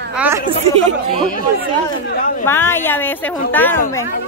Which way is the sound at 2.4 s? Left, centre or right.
Centre.